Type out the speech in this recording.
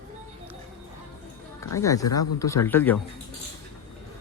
काय घ्यायचं रे आपण? तो शर्टच घेऊ.